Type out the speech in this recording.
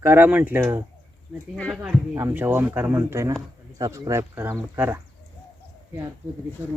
करा म्हटलं. आमच्या ओमकार म्हणतोय ना, सबस्क्राईब करा, मग करा. चार पदरी करून.